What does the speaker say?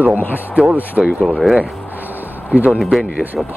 道も走っておるしということでね、非常に便利ですよと。